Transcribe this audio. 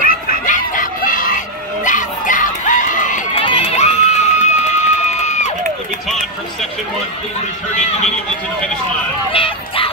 The baton from section 1, please return it immediately to the finish line.